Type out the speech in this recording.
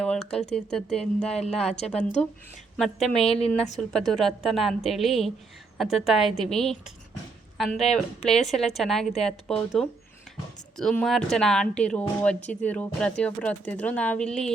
ಒಳಕಲ್ ತೀರ್ಥದಿಂದ ಎಲ್ಲ ಆಚೆ ಬಂದು ಮತ್ತೆ ಮೇಲಿನ ಸ್ವಲ್ಪ ದೂರ ಹತ್ತೋಣ ಅಂತೇಳಿ ಹತ್ತುತ್ತಾ ಇದ್ದೀವಿ. ಅಂದರೆ ಪ್ಲೇಸ್ ಎಲ್ಲ ಚೆನ್ನಾಗಿದೆ, ಹತ್ಬೋದು. ಸುಮಾರು ಜನ ಆಂಟಿರು, ಅಜ್ಜಿದಿರು ಪ್ರತಿಯೊಬ್ಬರು ಹತ್ತಿದ್ರು. ನಾವಿಲ್ಲಿ.